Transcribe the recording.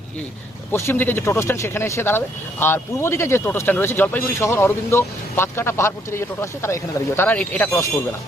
পশ্চিম দিকে যে টোটো স্ট্যান্ড সেখানে এসে দাঁড়াবে। আর পূর্ব দিকে যে টোটো স্ট্যান্ড রয়েছে, জলপাইগুড়ি শহর, অরবিন্দ, পাতকাটা, পাহাড়পুর থেকে যে টোটো আসছে তারা এখানে দাঁড়িয়ে যাবে, তারা এটা ক্রস করবে না।